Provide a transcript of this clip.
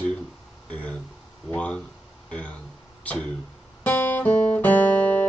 2 and 1 and 2.